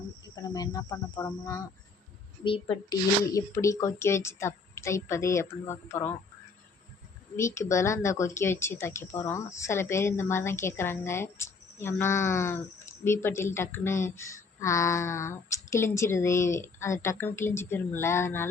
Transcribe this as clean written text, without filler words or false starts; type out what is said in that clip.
இப்போ நம்ம என்ன பண்ண போகிறோம்னா, வீப்பட்டியில் எப்படி கொக்கி வச்சு தைப்பது அப்படின்னு பார்க்க போகிறோம். வீக்கு பதிலாக அந்த கொக்கி வச்சு தைக்க போகிறோம். சில பேர் இந்த மாதிரி தான் கேட்குறாங்க. ஏன்னா வீப்பட்டியில் டக்குன்னு கிழிஞ்சிருது, அது டக்குன்னு கிழிஞ்சி போயிரும்ல, அதனால்.